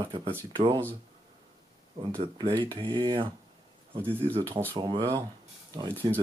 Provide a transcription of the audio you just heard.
Capacitors on that plate here. Oh, this is a transformer. Now it seems